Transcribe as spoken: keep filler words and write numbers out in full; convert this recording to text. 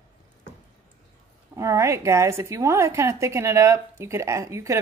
All right, guys, if you wanna kinda thicken it up, you could, you could have.